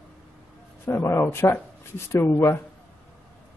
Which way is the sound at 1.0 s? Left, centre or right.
Left.